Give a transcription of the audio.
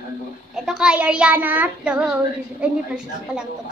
Ito kay Ariana. Ito, hindi pa siya pa lang to.